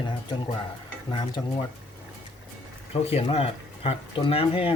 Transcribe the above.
นะครับ จนกว่าน้ำจะงวด เขาเขียนว่าผัดจนน้ำแห้ง